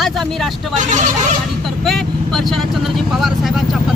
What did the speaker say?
आज आम्ही राष्ट्रवादी महिला आघाडीतर्फे शरदचंद्रजी पवार साहेबांच्या.